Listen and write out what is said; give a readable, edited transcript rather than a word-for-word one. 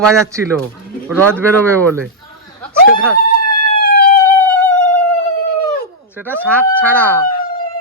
বাজাচ্ছিল রথ বেরোবে বলে, সেটা শাঁখ ছাড়া।